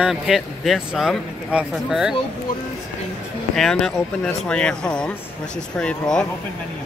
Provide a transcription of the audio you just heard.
I'm gonna pick this up off of her. And I'm gonna open this when I get home, which is pretty cool.